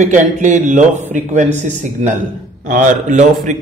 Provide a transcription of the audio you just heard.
Significantly low frequency signal or low